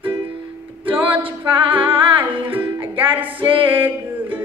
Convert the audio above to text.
But don't you cry, I gotta say goodbye.